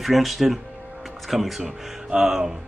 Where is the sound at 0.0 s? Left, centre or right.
Centre.